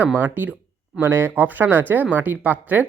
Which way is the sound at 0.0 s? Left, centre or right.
Right.